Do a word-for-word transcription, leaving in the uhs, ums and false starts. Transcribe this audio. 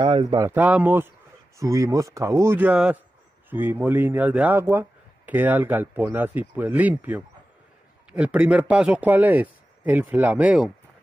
Desbaratamos, subimos cabullas, subimos líneas de agua, queda el galpón así pues limpio. El primer paso, ¿cuál es? El flameo.